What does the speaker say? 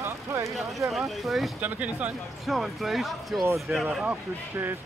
Please, Gemma, please. Gemma, can you sign? Sign, please. Go on, Gemma. Afterwards, cheers.